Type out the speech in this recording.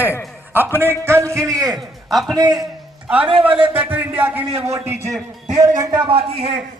अपने कल के लिए, अपने आने वाले बेटर इंडिया के लिए वोट दीजिए। 1.5 घंटा बाकी है।